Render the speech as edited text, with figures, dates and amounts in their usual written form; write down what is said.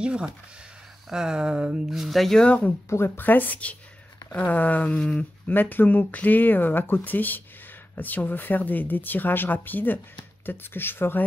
Livre. D'ailleurs, on pourrait presque mettre le mot-clé à côté si on veut faire des tirages rapides. Peut-être ce que je ferai.